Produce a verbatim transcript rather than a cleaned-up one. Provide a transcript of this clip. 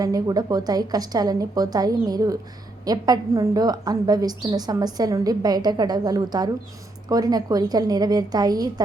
కూడా పోతాయి, కష్టాలన్నీ పోతాయి. మీరు ఎప్పటి నుండో అనుభవిస్తున్న సమస్యల నుండి బయటపడగలుగుతారు. కోరిన కోరికలు నెరవేరుతాయి.